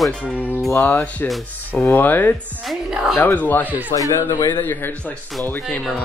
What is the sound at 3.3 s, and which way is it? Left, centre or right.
Speech, left.